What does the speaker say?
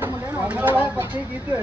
منڈے نوں۔ پرچے کیتے ہوئے۔